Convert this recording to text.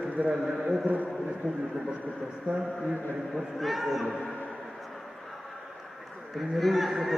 Федеральный округ, Республику Башкортостан и Оренбургскую область. Тренируется.